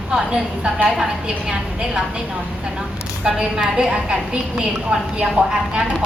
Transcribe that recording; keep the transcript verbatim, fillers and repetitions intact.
ก็หนึ่งสัปดาห์ผ่านมาเตรียมงานได้รับได้นอนกันเนาะก็เลยมาด้วยอาการ weakness อ่อนเพลียขออาบน้ำขอ